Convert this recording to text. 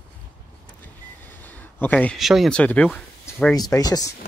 Okay, show you inside the boot. It's very spacious.